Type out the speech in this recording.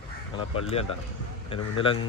നമ്മളെ പള്ളി കണ്ടാ, അതിന് മുന്നിൽ.